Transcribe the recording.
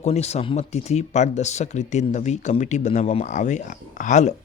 લોકોની સહમતિથી પારદર્શક રીતે નવી કમિટી બનાવવામાં આવે. હાલ.